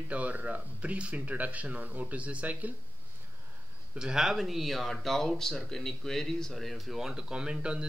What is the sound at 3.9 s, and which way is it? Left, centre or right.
Speech, centre.